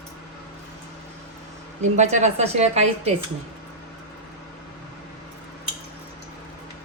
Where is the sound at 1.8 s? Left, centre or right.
Right.